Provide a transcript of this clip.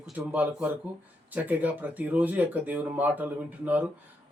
కుటుంబాల కొరకు చక్కగా ప్రతిరోజు యొక్క దేవుని మాటలు వింటున్నారు.